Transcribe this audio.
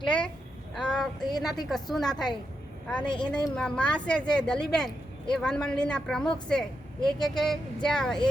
એટલે એનાથી કશું ના થાય. અને એની મા છે જે દલીબેન, એ વનમંડળીના પ્રમુખ છે, એ કે જ્યાં એ.